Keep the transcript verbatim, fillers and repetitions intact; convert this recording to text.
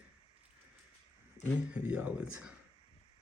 І в'ялиться.